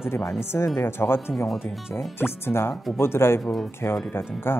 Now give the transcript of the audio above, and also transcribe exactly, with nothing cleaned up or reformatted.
들이 많이 쓰는데요. 저 같은 경우도 이제 dist나 overdrive 계열이라든가.